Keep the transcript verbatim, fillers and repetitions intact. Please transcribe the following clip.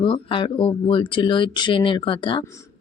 আর ও বলছিল ওই ট্রেনের কথা।